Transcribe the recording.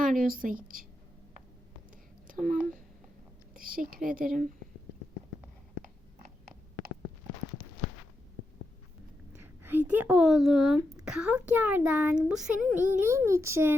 Ağrıyorsa iç. Tamam. Teşekkür ederim. Hadi oğlum, kalk yerden. Bu senin iyiliğin için.